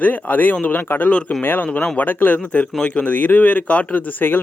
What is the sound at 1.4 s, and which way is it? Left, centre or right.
Speech, left.